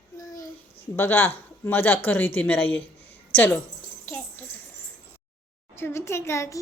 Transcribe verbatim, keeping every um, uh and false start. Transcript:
बघा, मजाक कर रही थी मेरा ये. चलो.